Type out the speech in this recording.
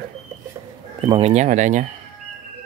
Thì mọi người nhét vào đây nhé.